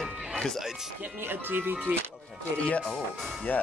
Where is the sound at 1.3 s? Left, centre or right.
Right.